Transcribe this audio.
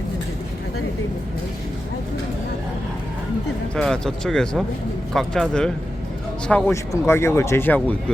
자, 저쪽에서 각자들 사고 싶은 가격을 제시하고 있고요.